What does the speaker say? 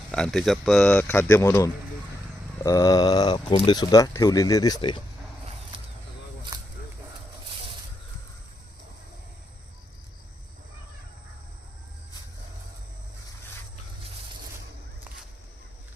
आणि त्याच्यात खाद्य म्हणून कोंबडीसुद्धा ठेवलेली दिसते.